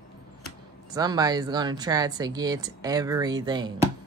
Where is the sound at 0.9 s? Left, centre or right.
Centre.